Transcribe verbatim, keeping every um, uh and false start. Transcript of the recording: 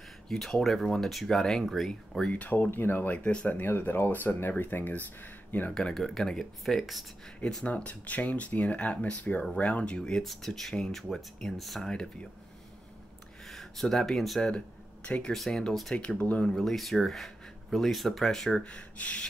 You told everyone that you got angry, or you told, you know, like this, that, and the other, that all of a sudden everything is, you know, gonna go, gonna get fixed. It's not to change the atmosphere around you. It's to change what's inside of you. So that being said, take your sandals, take your balloon, release your, release the pressure.